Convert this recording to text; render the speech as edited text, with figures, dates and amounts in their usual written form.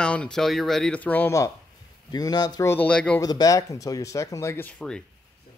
Until you're ready to throw them up. Do not throw the leg over the back until your second leg is free.